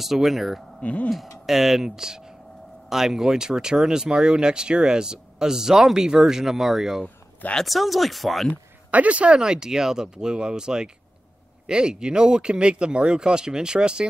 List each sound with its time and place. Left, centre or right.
0.0 s speech: centre
0.8 s speech: left
1.4 s speech: centre
8.9 s speech: right